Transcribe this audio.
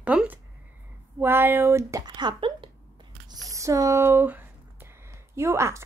While that happened. So you ask.